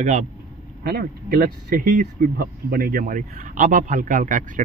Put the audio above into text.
आप, है ना, क्लच से ही स्पीड बनेगी हमारी। अब आप हल्का हल्का एक्सीलरेटर।